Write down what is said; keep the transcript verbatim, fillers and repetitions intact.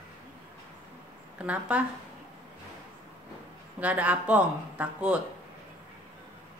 Kenapa? Nggak ada Apong, takut.